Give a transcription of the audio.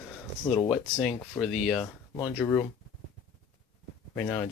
A little wet sink for the laundry room. Right now I